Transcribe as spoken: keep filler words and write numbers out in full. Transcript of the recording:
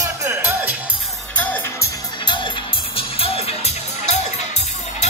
Hey, hey, hey, hey, hey.